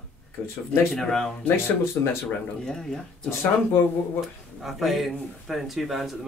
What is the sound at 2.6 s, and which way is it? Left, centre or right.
Speech, centre.